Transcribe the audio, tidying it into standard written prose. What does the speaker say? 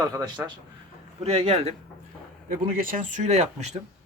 Arkadaşlar, buraya geldim ve bunu geçen suyla yapmıştım.